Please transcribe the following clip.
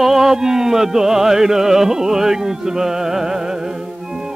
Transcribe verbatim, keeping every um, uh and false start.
האָבן דײַנע אויגן צוויי.